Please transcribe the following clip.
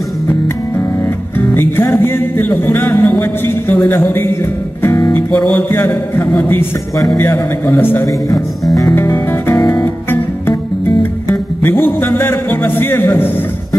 Hincar dientes los duraznos guachitos de las orillas y por voltear camatices cuerpearme con las avispas. Me gusta andar por las sierras.